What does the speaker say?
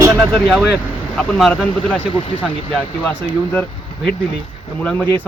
मुलांना जर या वयात आपण महाराजांबद्दल अशा गोष्टी सांगितल्या किंवा असं येऊन जर भेट दिली तर मुलांमध्ये.